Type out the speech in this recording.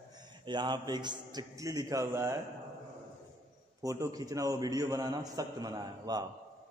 यहाँ पे एक स्ट्रिक्टली लिखा हुआ है, फोटो खींचना और वीडियो बनाना सख्त मना है। वाह।